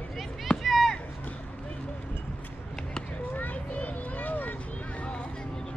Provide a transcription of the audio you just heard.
Pitcher.